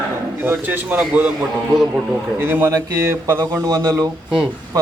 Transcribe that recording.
ఇది వచ్చేసి మన గోధుమ పొట్టు. గోధుమ పొట్టు, ఓకే. ఇది మనకి 1100.